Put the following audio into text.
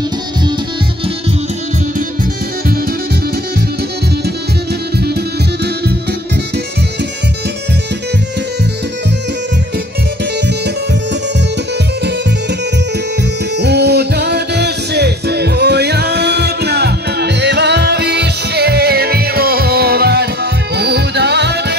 Udade se moja nema više milovat. Udade.